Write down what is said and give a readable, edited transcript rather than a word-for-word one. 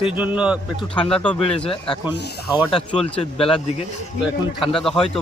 সেই জন্য একটু ঠান্ডাটাও বেড়েছে। এখন হাওয়াটা চলছে বেলার দিকে, তো এখন ঠান্ডাটা হয়তো।